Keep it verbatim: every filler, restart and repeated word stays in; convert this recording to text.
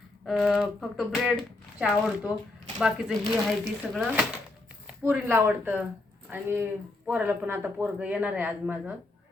अं, फक्त ब्रेड चहा आवडतो, बाकीचं ही आहे ती सगळं पोरीला आवडतं आणि पोराला पण. आता पोरगं येणार आहे आज माझं.